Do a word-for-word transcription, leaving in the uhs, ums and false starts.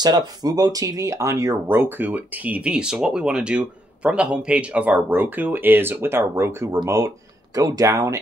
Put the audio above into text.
Set up Fubo T V on your Roku T V. So what we want to do from the homepage of our Roku is, with our Roku remote, go down.